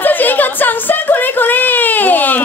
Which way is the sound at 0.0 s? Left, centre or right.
Left.